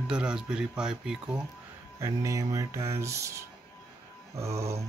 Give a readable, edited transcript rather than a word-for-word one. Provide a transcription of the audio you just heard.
The Raspberry Pi Pico and name it as